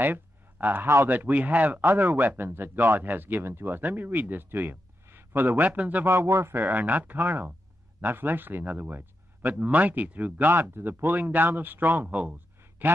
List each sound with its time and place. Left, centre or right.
0.0 s a sound: right
1.0 s speech: right
6.0 s speech: right
6.5 s speech: right